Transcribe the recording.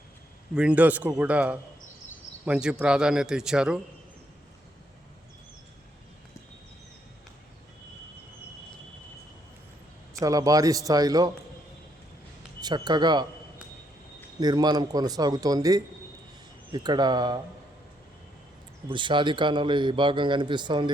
విండోస్కు కూడా మంచి ప్రాధాన్యత ఇచ్చారు. చాలా భారీ స్థాయిలో చక్కగా నిర్మాణం కొనసాగుతోంది. ఇక్కడ ఇప్పుడు షాదీఖానాలో ఈ విభాగం కనిపిస్తోంది.